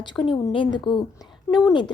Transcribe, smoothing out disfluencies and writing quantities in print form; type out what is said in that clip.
దాచుకుని ఉండేందుకు నువ్వు నిద్ర.